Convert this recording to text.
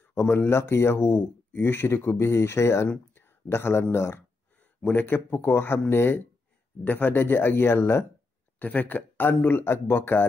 Wa man laqiyahu yushriku bihi shay'an daxala naar. Mu ne képp koo xam ne dafa daje ak Yàlla te fekk àndul ak bokkaale.